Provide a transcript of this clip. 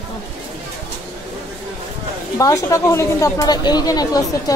1200 টাকা হলে কিন্তু আপনারা এই যে নেকলেস সেটটা।